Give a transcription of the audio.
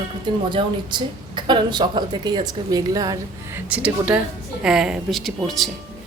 প্রকৃতির মজাও নিচ্ছে, কারণ সকাল থেকেই আজকে মেঘলা আর ছিটে ফোটা, হ্যাঁ বৃষ্টি পড়ছে।